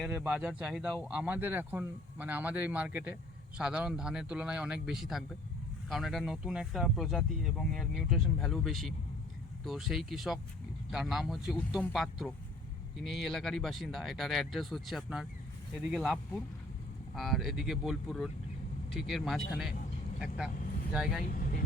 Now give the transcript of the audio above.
এর বাজার চাহিদাও আমাদের এখন মানে আমাদের এই মার্কেটে সাধারণ ধানের তুলনায় অনেক বেশি থাকবে, কারণ এটা নতুন একটা প্রজাতি এবং এর নিউট্রিশন ভ্যালু বেশি। তো সেই কৃষক, তার নাম হচ্ছে উত্তম পাত্র, তিনি এই এলাকারই বাসিন্দা। এটার অ্যাড্রেস হচ্ছে আপনার এদিকে লাভপুর আর এদিকে বোলপুর রোড, ঠিক এর মাঝখানে একটা জায়গায় এই।